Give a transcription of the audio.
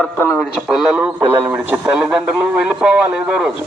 భర్తలను విడిచి పిల్లలు, పిల్లలు విడిచి తల్లిదండ్రులు వెళ్ళిపోవాలి ఏదో రోజు.